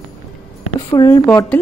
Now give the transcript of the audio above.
Full bottle.